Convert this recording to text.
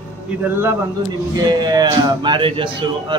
ಇದೆಲ್ಲ ಬಂದು ನಿಮಗೆ ಮ್ಯಾರೇಜಸ್ಸು.